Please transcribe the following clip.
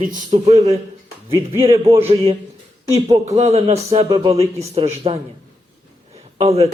Відступили від віри Божої і поклали на себе великі страждання. Але